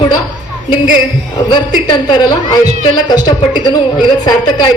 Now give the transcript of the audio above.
ಕೂಡ ನಿಮ್ಗೆ worth it ಅಂತಾರಲ್ಲ, ಇಷ್ಟೆಲ್ಲ ಕಷ್ಟಪಟ್ಟಿದ್ದನು ಇವತ್ತು ಸಾರ್ಥಕ ಆಯ್ತು.